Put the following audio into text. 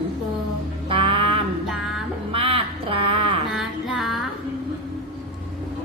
ตาม ตาม มาตรา มาตรา